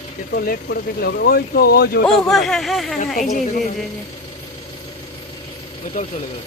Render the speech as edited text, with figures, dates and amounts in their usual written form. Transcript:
এত লেট করে দেখলে হবে। ওই তো, ওই যে। ও হ্যাঁ হ্যাঁ হ্যাঁ হ্যাঁ, এই যে এই যে এই যে, এই যে। ওইটাও চলে গেল।